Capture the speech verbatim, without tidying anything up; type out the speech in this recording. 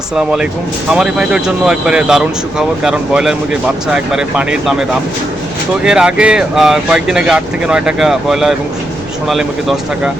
আসসালামু আলাইকুম। খামারি ভাইদের জন্য একবারে দারুণ সুখবর, কারণ ব্রয়লার মুরগির বাচ্চা একবারে পানির দামে দাম। তো এর আগে আহ, কয়েকদিন আগে আট থেকে নয় টাকা ব্রয়লার এবং সোনালী মুরগি দশ টাকা।